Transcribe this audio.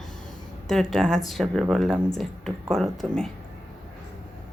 তো এটা হাজি সাহেবরে বললাম যে একটু করো তুমি।